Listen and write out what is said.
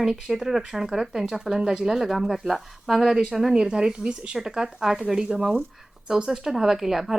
आणि क्षेत्ररक्षण करत त्यांच्या फलंदाजीला लगाम घातला. बांगलादेशानं निर्धारित 20 षटकात 8 गडी गमावून 64 धावा केल्या.